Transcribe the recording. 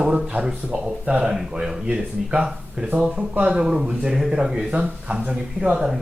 다룰 수가 없다라는 거예요. 이해됐습니까? 그래서 효과적으로 문제를 해결하기 위해선 감정이 필요하다는.